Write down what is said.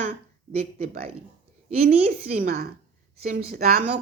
দেখতে পাই। ইনি শ্রীমা। শ্রী রাম।